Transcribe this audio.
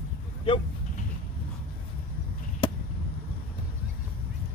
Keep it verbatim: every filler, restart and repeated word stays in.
Go.